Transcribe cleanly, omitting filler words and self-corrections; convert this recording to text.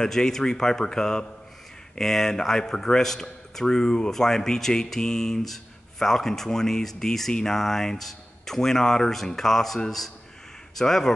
A J3 Piper Cub, and I progressed through flying Beech 18s, Falcon 20s, DC-9s, Twin Otters, and Casas. So I have a